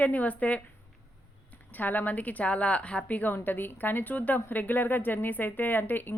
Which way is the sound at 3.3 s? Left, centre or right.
Left.